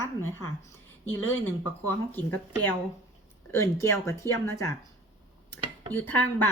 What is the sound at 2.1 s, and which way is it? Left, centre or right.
Speech, centre.